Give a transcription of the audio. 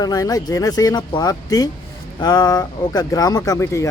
Janasena party ఒక గ్రామ committee.